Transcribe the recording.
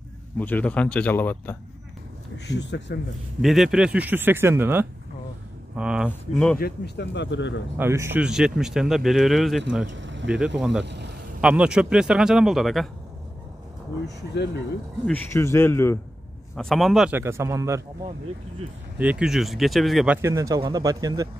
Бул жерде канча Жалал Абадта? 380ден. Беде пресс 380ден, а? Ооба. Ну. 370тен да бере беребиз. 370тен да бере беребиз дейт мына беде, туугандар. А мына чөп пресстер канчадан болуп атат, ака? Бул 350. 350. А самандарчы, ака, самандар? Саман 200. 200. Кече бизге Баткенден чалганда, Баткенде.